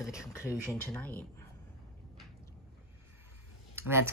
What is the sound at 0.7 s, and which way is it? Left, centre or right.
Speech, centre.